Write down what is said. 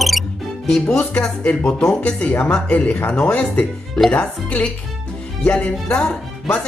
Y buscas el botón que se llama El Lejano Oeste. Le das clic y al entrar vas a